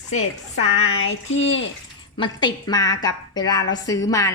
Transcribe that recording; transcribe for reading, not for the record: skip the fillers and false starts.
เศษทรายที่มันติดมากับเวลาเราซื้อมา